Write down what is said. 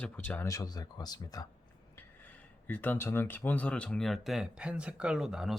보지 않으셔도 될 것 같습니다. 일단 저는 기본서를 정리할 때 펜 색깔로 나눠.